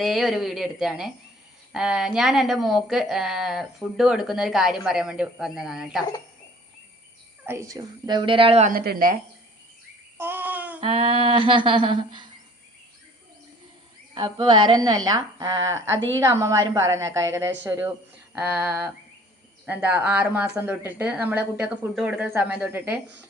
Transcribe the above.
ഒരു വീഡിയോ എടുത്തതാണ്. ഞാൻ എന്റെ മോക്ക് ഫുഡ് കൊടുക്കുന്ന ഒരു കാര്യം പറയാൻ വേണ്ടി വന്നതാണ് കേട്ടോ. അയ്യോ, ഇതെവിടെ ഒരാൾ വന്നിട്ടുണ്ടേ. അപ്പോൾ വേറെ ഒന്നുമല്ല, അധികം അമ്മമാരും പറയുന്നേക്കാം ഏകദേശം ഒരു എന്താ 6 മാസം തൊട്ടിട്ട് നമ്മളെ കുട്ടികൾക്ക് ഫുഡ് കൊടുക്കുന്ന സമയം തൊട്ടിട്ട്.